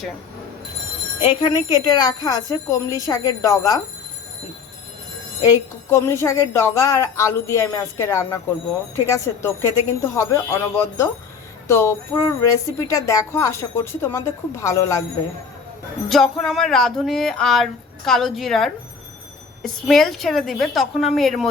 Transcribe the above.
এখানে কেটে রাখা আছে কমলি শাকের ডগা। এই কমলি শাকের ডগা আর আলু দিয়ে আমি আজকে রান্না করব, ঠিক আছে? তো খেতে কিন্তু হবে অনবদ্য। তো পুরো রেসিপিটা দেখো, আশা করছি তোমাদের খুব ভালো লাগবে। যখন আমার রাঁধুনি আর কালো জিরার স্মেল ছেড়ে দিবে তখন আমি এর মধ্যে